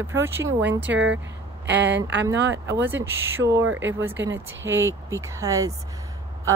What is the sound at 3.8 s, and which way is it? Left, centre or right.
Speech, right.